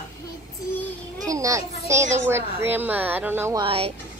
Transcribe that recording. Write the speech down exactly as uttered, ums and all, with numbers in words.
Cannot say the word grandma. I don't know why.